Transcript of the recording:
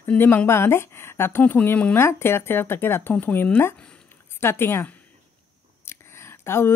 Indimangba angade ratongtongemingna, terak terak dake ratongtongemingna sikatenga. Da·o.